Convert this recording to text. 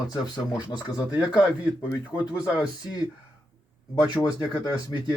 Це все можна сказати. Яка відповідь? От ви зараз всі, бачу, у вас некоторое смятение.